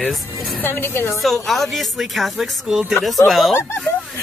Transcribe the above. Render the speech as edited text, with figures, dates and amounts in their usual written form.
Somebody's gonna So obviously Catholic school did us well.